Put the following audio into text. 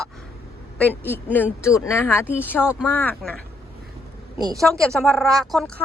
เป็นอีกหนึ่งจุดนะคะที่ชอบมากนะ นี่ช่องเก็บสัมภาระค่อนข้าง